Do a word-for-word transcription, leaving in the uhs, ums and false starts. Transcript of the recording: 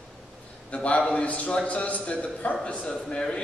The Bible instructs us that the purpose of marriage